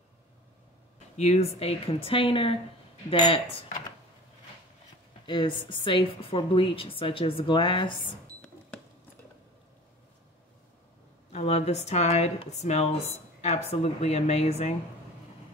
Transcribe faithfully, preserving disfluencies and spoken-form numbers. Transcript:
Use a container that is safe for bleach, such as glass. I love this Tide. It smells absolutely amazing.